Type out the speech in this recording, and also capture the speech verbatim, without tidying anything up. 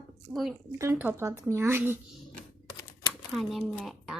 Bu dün topladım yani. Annemle yani.